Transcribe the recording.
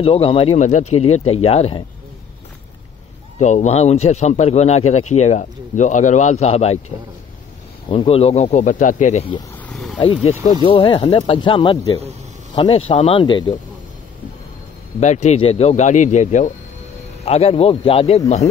लोग हमारी मदद के लिए तैयार हैं, तो वहाँ उनसे संपर्क बना के रखिएगा। जो अग्रवाल साहब आए थे उनको लोगों को बताते रहिए, अरे जिसको जो है हमें पैसा मत दो, हमें सामान दे दो, बैटरी दे दो, गाड़ी दे दो। अगर वो ज़्यादा महंगे।